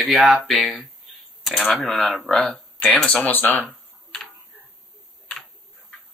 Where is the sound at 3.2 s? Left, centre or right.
Left.